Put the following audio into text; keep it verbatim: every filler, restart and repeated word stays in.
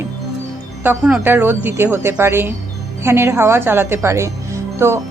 তখন ওটা রোদ দিতে হতে পারে, ফ্যানের হাওয়া চালাতে পারে। তো।